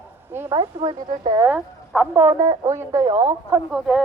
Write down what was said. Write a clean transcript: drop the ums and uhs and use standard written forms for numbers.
이 말씀을 믿을 때 단번에 의인되어 천국에.